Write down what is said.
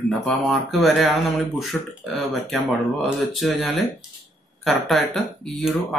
അപ്പോൾ ആ മാർക്ക് വരെയാണ് നമ്മൾ ഈ ബുഷ് വെക്കാൻ പാടുള്ളൂ. അത് വെച്ച് കഴിഞ്ഞാൽ കറക്റ്റായിട്ട് ഈ ഒരു